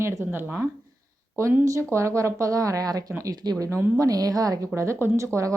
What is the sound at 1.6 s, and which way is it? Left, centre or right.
A woman's voice, right.